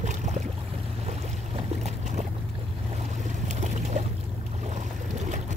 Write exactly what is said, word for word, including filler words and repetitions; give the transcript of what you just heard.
(no speech)